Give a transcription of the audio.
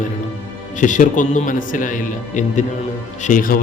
വരണം. ശിഷ്യർക്കൊന്നും മനസ്സിലായില്ല, എന്തിനാണ് ശൈഖ്.